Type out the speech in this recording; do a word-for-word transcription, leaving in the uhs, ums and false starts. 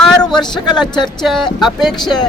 ಆರು ವರ್ಷಗಳ ಚರ್ಚೆ, ಅಪೇಕ್ಷೆ.